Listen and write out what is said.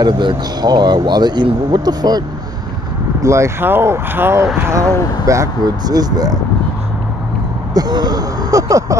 Of their car while they're eating. What the fuck? Like, how backwards is that?